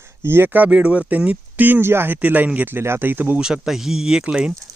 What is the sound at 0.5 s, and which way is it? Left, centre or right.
Speech, right.